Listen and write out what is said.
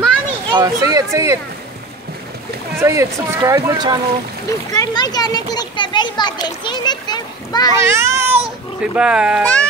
Mommy, Say it, say it. Say it, subscribe my channel. Subscribe my channel, click the bell button. See you next time. Bye. Say bye.